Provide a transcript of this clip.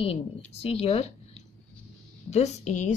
See here, this is